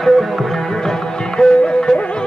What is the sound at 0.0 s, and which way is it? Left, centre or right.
Music, centre.